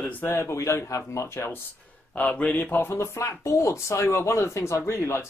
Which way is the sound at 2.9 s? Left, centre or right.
Left.